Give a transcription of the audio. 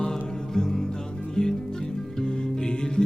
Ardından yettim, eğildim.